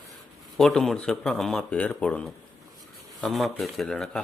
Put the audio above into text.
போட்டு முடிச்ச அப்புறம் அம்மா பேர் போடணும். அம்மா பேர் தெரியலனாக்கா.